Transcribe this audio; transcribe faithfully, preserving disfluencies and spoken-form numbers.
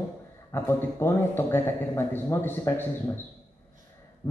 Αποτυπώνει τον κατακαιρματισμό της ύπαρξής μας.